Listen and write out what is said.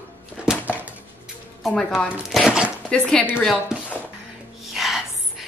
Oh my God, this can't be real. Yes.